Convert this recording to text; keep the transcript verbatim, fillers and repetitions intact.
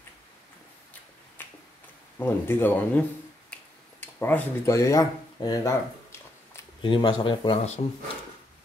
Mengendi gawang ini. Pokoknya segitu aja ya. Ternyata ini masaknya kurang asem.